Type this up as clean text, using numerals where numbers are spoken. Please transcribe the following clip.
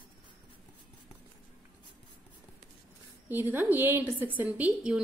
இதுதான் A intersection B.